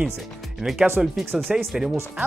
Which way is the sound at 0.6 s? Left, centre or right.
Centre.